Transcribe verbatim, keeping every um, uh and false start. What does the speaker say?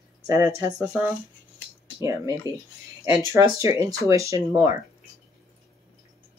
Is that a Tesla song? Yeah, maybe. And trust your intuition more.